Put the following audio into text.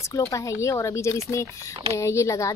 क्लो का है ये। और अभी जब इसमें ये लगा।